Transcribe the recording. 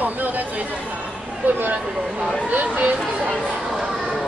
我没有在追踪他，我也没有在追踪他，只是今天。